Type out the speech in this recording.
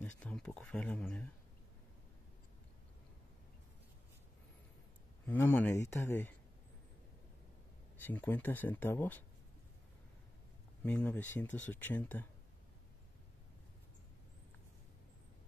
Está un poco fea la moneda. Una monedita de 50 centavos, 1980.